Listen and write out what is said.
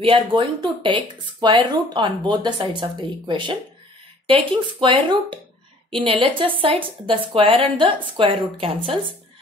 We are going to take square root on both the sides of the equation. Taking square root in LHS sides, the square and the square root cancels.